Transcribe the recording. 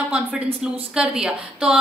confidence lose कर दिया तो